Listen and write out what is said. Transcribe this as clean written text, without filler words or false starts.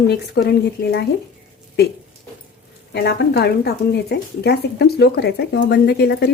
Mix करून घेतलेला आहे ते याला आपण गाळून टाकून घ्यायचं आहे. गॅस एकदम स्लो करायचा आहे किंवा बंद केला तरी.